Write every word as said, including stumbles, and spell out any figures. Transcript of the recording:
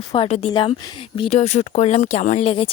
Photo দিলাম, video shoot করলাম, কেমন লেগেছে।